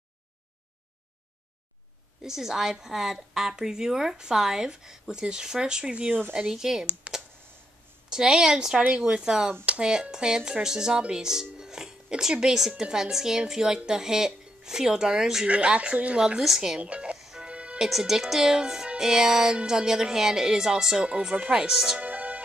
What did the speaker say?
This is iPad App Reviewer 5 with his first review of any game. Today I'm starting with Plants vs. Zombies. It's your basic defense game. If you like the hit Fieldrunners, you would absolutely love this game. It's addictive, and on the other hand, it is also overpriced.